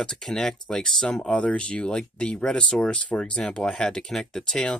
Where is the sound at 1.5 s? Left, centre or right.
Left.